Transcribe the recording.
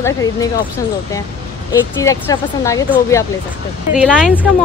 ज़्यादा खरीदने के ऑप्शन होते हैं। एक चीज़ एक्स्ट्रा पसंद आ गई तो वो भी आप ले सकते हो। रिलायंस का।